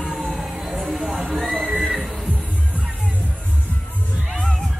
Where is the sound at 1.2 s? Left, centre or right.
Right.